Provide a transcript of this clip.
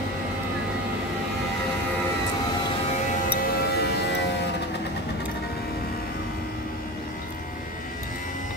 (no speech)